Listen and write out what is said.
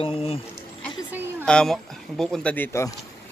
Yung Ito sir yung pupunta dito.